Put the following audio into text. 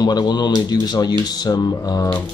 What I will normally do is I'll use some